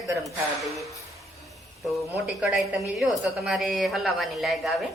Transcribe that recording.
ગરમ થવા દઈએ. તો મોટી કડાઈ તમે લ્યો તો તમારે હલાવવાની લાયક આવે.